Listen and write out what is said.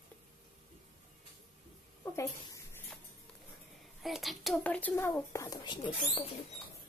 Okej. Ale tak to bardzo mało padło śniegu, powiem.